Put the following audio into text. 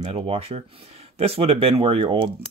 Metal washer. This would have been where your old